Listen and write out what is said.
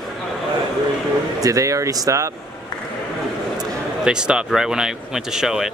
Did they already stop? They stopped right when I went to show it.